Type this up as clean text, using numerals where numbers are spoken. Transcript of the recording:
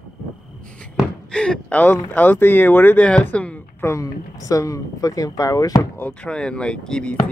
I was thinking, what if they have some fucking fireworks from Ultra and like EDC?